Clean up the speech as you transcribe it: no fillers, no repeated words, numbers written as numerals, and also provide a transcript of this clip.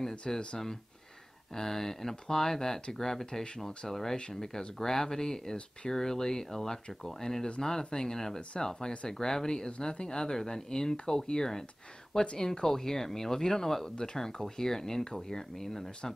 Magnetism and apply that to gravitational acceleration, because gravity is purely electrical and it is not a thing in and of itself. Like I said, gravity is nothing other than incoherent. What's incoherent mean? Well, if you don't know what the term coherent and incoherent mean, then there's something